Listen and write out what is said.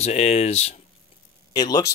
Is it looks